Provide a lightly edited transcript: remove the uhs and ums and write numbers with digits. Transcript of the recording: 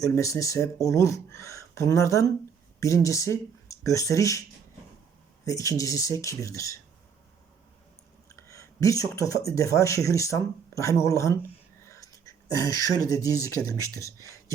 Ölmesine sebep olur. Bunlardan birincisi gösteriş ve ikincisi ise kibirdir. Birçok defa Şeyhülislam Rahimehullah'ın şöyle dediği zikredilmiştir.